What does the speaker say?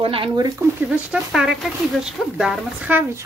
وأنا غنوريكم كيفاش حتى الطريقة كيفاش في الدار، ما تخافيش.